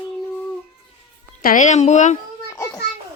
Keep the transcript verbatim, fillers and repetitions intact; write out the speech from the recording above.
તારે રમવું?